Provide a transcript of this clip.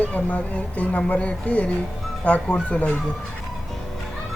আপনার এই নাম্বারে একটি এর কোড চলে আসবে।